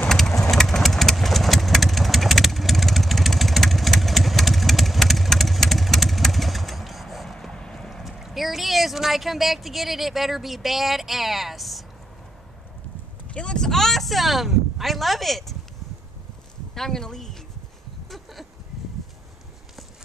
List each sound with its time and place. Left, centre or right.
0.4 s engine: centre
7.5 s clip-clop: centre
8.0 s speech: centre
13.3 s speech: centre
13.7 s speech: centre
16.7 s speech: centre
18.1 s a sound: centre